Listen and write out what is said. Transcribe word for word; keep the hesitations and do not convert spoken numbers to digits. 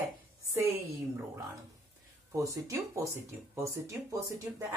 Same റൂളാണ്. Positive, positive, positive, positive. The.